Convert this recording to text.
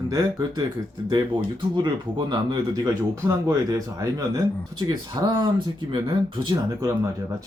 근데 그럴 때 내 뭐 유튜브를 보거나 아무래도 네가 이제 오픈한 거에 대해서 알면은 솔직히 사람 새끼면은 그러진 않을 거란 말이야, 맞지?